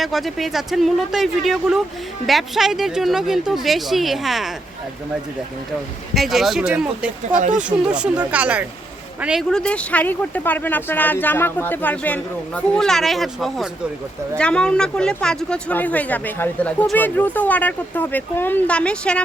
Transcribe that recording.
গজে পেয়ে যাচ্ছেন। মূলত এই ভিডিওগুলো ব্যবসায়ীদের জন্য কিন্তু বেশি। হ্যাঁ, একদম। এই যে দেখেন, এটা এই যে সেটের মধ্যে কত সুন্দর সুন্দর কালার, মানে এগুলো দিয়ে শাড়ি করতে পারবেন আপনারা, জামা করতে পারবেন, ফুল 2.5 হাত বহর, জামা ওড়না করলে 5 গজ হলেই হয়ে যাবে। খুবই দ্রুত অর্ডার করতে হবে, কম দামে সেরা।